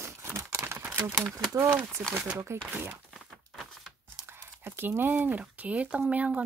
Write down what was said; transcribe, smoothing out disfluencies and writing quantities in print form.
이 봉투도 같이 보도록 할게요. 여기는 이렇게 떡메 한 권.